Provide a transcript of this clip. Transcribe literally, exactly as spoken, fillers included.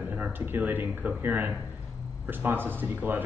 And articulating coherent responses to ecological.